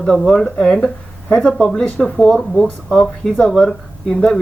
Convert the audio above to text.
The world and has published four books of his work in the.